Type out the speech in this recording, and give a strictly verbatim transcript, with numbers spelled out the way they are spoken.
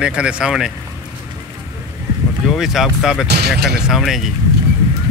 अखां दे सामने, और जो भी हिसाब किताब है तुहाडी अखां दे सामने जी।